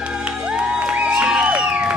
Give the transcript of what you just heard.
Check.